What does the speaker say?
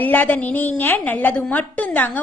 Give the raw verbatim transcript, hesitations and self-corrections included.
நல்லதை நினைங்க, நல்லது மட்டும்தாங்க.